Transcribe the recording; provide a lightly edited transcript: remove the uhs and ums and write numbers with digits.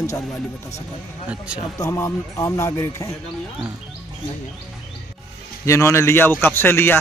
पंचायत वाले बता सकते। अच्छा। अब तो हम आम नागरिक हैं। हाँ। जिन्होंने लिया वो कब से लिया?